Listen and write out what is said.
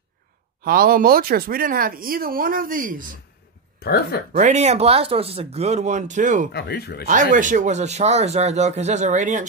Holo Moltres. We didn't have either one of these. Perfect. Radiant Blastoise is a good one, too. Oh, he's really shiny. I wish it was a Charizard, though, because there's a Radiant